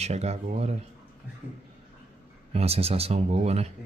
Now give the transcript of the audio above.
Chegar agora é uma sensação boa, né?